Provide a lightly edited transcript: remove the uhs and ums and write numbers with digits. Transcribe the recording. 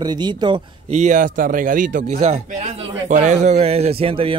Barridito y hasta regadito quizás. Por eso que se siente bien.